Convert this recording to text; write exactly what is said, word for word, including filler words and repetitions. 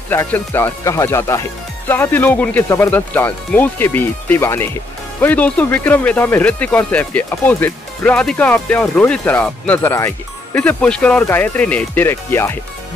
Action star कहा जाता है। साथ ही लोग उनके जबरदस्त डांस मूव्स के भी दीवाने हैं। वही दोस्तों, विक्रम वेधा में ऋतिक और सैफ के अपोजिट राधिका आप्टे और रोहित सराफ नजर आएंगे। इसे पुष्कर और गायत्री ने डायरेक्ट किया है।